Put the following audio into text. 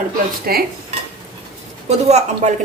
அடுப்பில் வச்சுட்டேன். பொதுவாக அம்பாளுக்கு.